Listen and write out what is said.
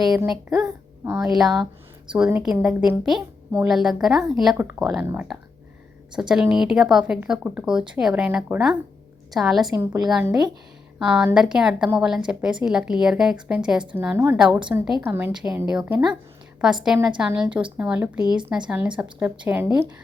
Square neck ఇలా సూదిని కిందకి దింపి మూలల దగ్గర ఇలా కుట్టుకోవాలన్నమాట. సో చాలా నీట్గా పర్ఫెక్ట్గా కుట్టుకోవచ్చు ఎవరైనా కూడా, చాలా సింపుల్గా అండి. అందరికీ అర్థం అవ్వాలని చెప్పేసి ఇలా క్లియర్గా ఎక్స్ప్లెయిన్ చేస్తున్నాను. డౌట్స్ ఉంటే కమెంట్ చేయండి, ఓకేనా. ఫస్ట్ టైం నా ఛానల్ని చూస్తున్న వాళ్ళు ప్లీజ్ నా ఛానల్ని సబ్స్క్రైబ్ చేయండి.